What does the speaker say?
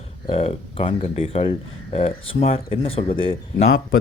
காண்கின்றீர்கள். சுமார் என்ன சொல்வது, 40.